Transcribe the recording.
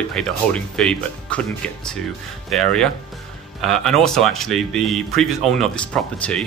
Paid the holding fee, but couldn't get to the area. And also, actually, the previous owner of this property,